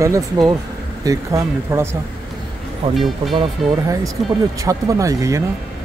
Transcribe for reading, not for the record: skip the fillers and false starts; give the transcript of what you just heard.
पहले फ्लोर देखा हमने थोड़ा सा, और ये ऊपर वाला फ्लोर है। इसके ऊपर जो छत बनाई गई है ना,